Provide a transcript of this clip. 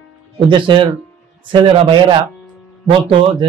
ওই দেশের ছেলেরা ভাইয়েরা বলতো যে।